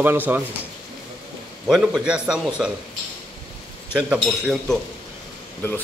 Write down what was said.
Van los avances? Bueno, pues ya estamos al 80% de los